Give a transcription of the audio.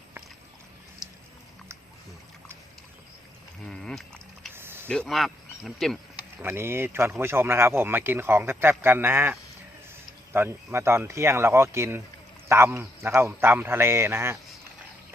เยอะมากน้ำจิ้ม วันนี้ชวนคุณผู้ชมนะครับ ผมมากินของแซ่บๆกันนะฮะ ตอนมาตอนเที่ยงเราก็กินตำนะครับ ผมตำทะเลนะฮะ